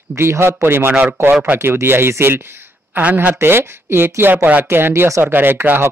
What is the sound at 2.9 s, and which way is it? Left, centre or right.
Speech, right.